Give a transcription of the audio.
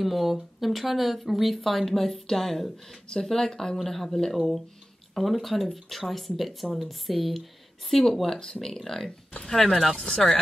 More. I'm trying to re-find my style. So I feel like I want to have a little, I want to kind of try some bits on and see what works for me, you know. Hello, my loves. Sorry, I